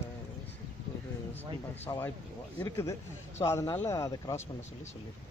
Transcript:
ஒரு வாய்ப்பு இருக்குது. ஸோ அதனால் அதை கிராஸ் பண்ண சொல்லியிருக்கோம்.